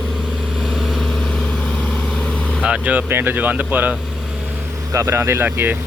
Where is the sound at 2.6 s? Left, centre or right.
Centre.